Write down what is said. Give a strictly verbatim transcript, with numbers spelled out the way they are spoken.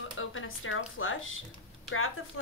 Open a sterile flush. Grab the flush.